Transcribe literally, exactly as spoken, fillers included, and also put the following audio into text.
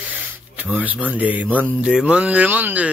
Tomorrow's Monday, Monday, Monday, Monday.